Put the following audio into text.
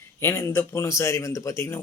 ஏன்னா இந்த பூனம் சாரி வந்து பார்த்திங்கன்னா.